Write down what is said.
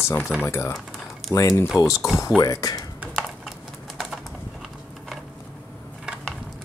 Something like a landing pose quick.